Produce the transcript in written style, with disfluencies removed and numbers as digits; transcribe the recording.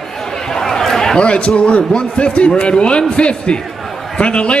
All right, so we're at 150? We're at 150 for the